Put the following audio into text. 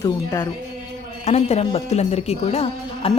ఉంటారు. అనంతరం భక్తులందరికీ కూడా అన్న.